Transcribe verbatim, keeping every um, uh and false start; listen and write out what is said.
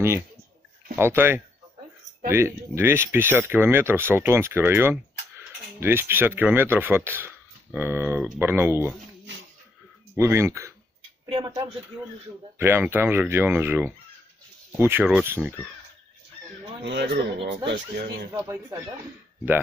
Не. Алтай. двести пятьдесят километров, Солтонский район. двести пятьдесят километров от э, Барнаула. Глубинка. Прямо там же, где он и жил, да? Прямо там же, где он и жил. Куча родственников. Ну, они Ну, я говорю, будут знать, что здесь два бойца, да? Да.